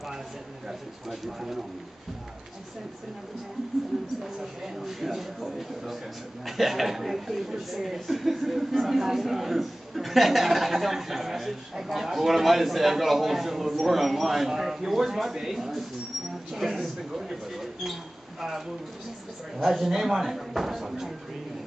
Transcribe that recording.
Yeah, it's glad you came on. I sent some other hands and I'm sending some. I came prepared. But what am I to say? I've got a whole shitload more on mine. The award's my bag. It has your name on it.